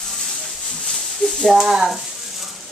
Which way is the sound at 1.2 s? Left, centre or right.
Left.